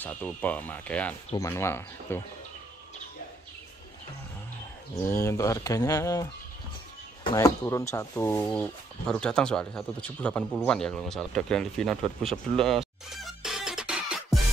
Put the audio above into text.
Satu pemakaian, manual tuh. Ini untuk harganya naik turun satu, baru datang soalnya 170 80-an ya kalau nggak salah. Ada Grand Livina 2011.